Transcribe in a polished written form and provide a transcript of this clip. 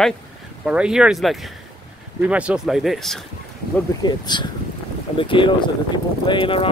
Right? But right here is like pretty much just like this. Look, the kids and the kiddos and the people playing around.